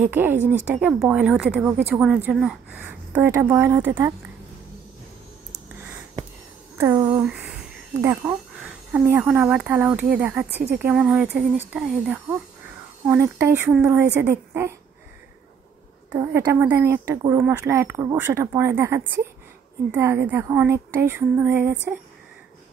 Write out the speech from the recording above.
ঢেকে এই জিনিসটাকে বয়েল হতে দেবো কিছুক্ষণের জন্য। তো এটা বয়েল হতে থাক। তো দেখো আমি এখন আবার থালা উঠিয়ে দেখাচ্ছি যে কেমন হয়েছে জিনিসটা। এই দেখো অনেকটাই সুন্দর হয়েছে দেখতে। তো এটার মধ্যে আমি একটা গুঁড়ো মশলা অ্যাড করব, সেটা পরে দেখাচ্ছি, কিন্তু আগে দেখো অনেকটাই সুন্দর হয়ে গেছে।